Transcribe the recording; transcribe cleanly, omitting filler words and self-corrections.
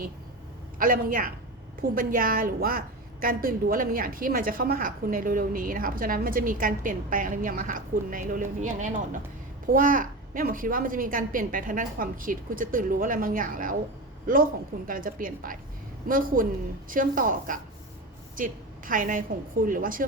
อะไรบางอย่างภูมิปัญญาหรือว่าการตื่นรู้อะไรบางอย่างที่มันจะเข้ามาหาคุณในเร็วๆนี้นะคะเพราะฉะนั้นมันจะมีการเปลี่ยนแปลงอะไรบางอย่างมาหาคุณในเร็วๆนี้อย่างแน่นอนเนาะเพราะว่าแม่หมอคิดว่ามันจะมีการเปลี่ยนแปลงทางด้านความคิด คุณจะตื่นรู้อะไรบางอย่างแล้ว โลกของคุณกำลังจะเปลี่ยนไป เมื่อคุณเชื่อมต่อกับ จิตภายในของคุณหรือว่าเชื่อม